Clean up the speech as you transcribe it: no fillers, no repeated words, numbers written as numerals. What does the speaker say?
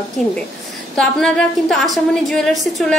কিনবে। তো আপনারা কিন্তু আশামণি জুয়েলার্সে চলে